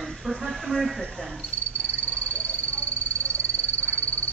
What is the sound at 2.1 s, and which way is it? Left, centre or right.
Frog, left.